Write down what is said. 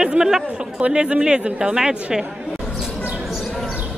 لازم نلقحوا، لازم تو ما عادش فيه.